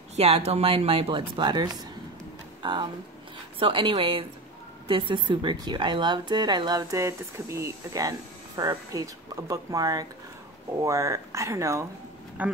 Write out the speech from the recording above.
Yeah, don't mind my blood splatters. So anyways, this is super cute. I loved it. I loved it. This could be, again, for a page, a bookmark, or I don't know.